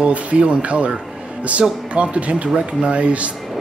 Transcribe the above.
Both feel and color. The silk prompted him to recognize.